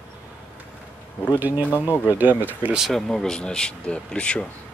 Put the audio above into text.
Вроде не намного, диаметр колеса много значит, да, плечо.